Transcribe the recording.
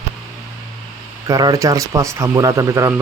कराडच्या आसपास थांबून आता मित्रांनो.